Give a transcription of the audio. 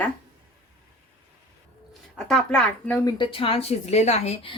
आता आपला 8-9 मिनटं छान शिजलेलं आहे.